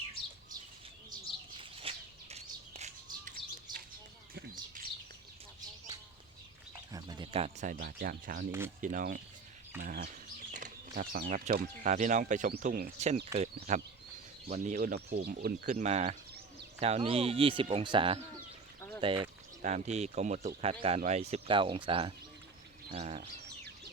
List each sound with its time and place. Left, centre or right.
1.5 s bird: right
6.9 s speech: centre